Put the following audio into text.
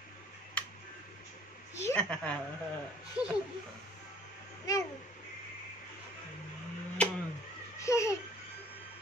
నాకు.